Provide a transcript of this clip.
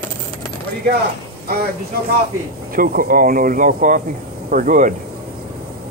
What do you got? There's no coffee. Oh, no, there's no coffee? For good.